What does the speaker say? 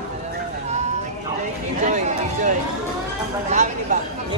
Enjoy, enjoy. Sa amin iba.